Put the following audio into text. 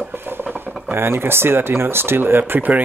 And you can see that, you know, still preparing.